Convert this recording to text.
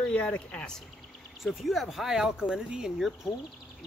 Muriatic acid. So if you have high alkalinity in your pool,